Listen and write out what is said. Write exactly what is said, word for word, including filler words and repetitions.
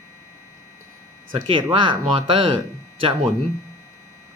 สังเกตว่ามอเตอร์จะหมุน